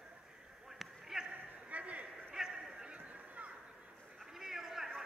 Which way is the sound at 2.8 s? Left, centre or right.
Right.